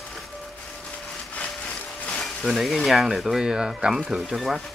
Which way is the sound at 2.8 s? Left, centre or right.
Centre.